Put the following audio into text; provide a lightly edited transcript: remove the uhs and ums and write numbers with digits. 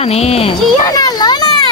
Nè.